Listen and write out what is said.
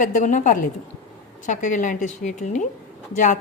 పెద్దగున్నా పర్లేదు. చక్కగా ఇలాంటి షీట్లని జాగ్రత్త.